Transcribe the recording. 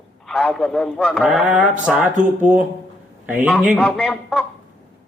อาเจริญพร ครับ สาธุปูให้เฮง ออกแม่